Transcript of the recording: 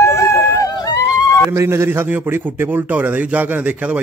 फिर मेरी नजर इस आदमी पे पड़ी, खूंटे पर उल्टा हो रहा था, यू जाकर देखा तो भाई।